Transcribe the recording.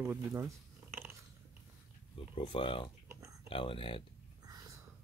Would be nice. Low profile, Allen head.